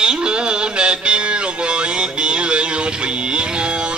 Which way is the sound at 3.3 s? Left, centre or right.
Right.